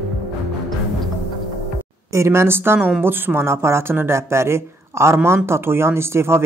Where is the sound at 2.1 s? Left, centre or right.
Right.